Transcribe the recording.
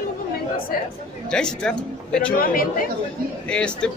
Algún momento hacer? Ya hice teatro. Pero hecho, nuevamente.